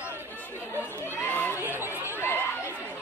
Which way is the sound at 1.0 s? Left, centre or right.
Left.